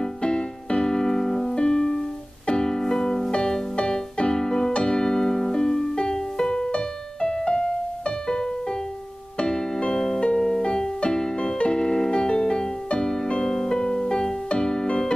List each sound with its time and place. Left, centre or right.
0.0 s keyboard: centre
4.7 s piano: centre
9.4 s music: left